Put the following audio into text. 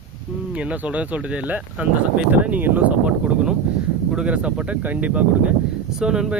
என்ன சொல்கிறதுன்னு சொல்கிறதே இல்லை. அந்த சமயத்தில் நீங்கள் இன்னும் சப்போர்ட் கொடுக்கணும். கொடுக்குற சப்போர்ட்டை கண்டிப்பாக கொடுங்க. ஸோ நண்பர்.